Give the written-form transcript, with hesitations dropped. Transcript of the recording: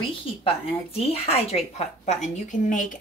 Reheat button, a dehydrate button. You can make